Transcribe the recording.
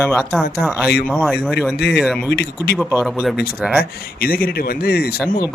அத்தான் அத்தான் இது மாமா இது மாதிரி வந்து நம்ம வீட்டுக்கு குட்டி பாப்பா வரப்போகுது அப்படின்னு சொல்கிறாங்க. இதை கேட்டுட்டு வந்து சண்முகம்.